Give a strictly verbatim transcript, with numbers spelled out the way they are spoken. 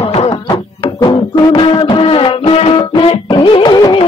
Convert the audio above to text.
కుంకుమ.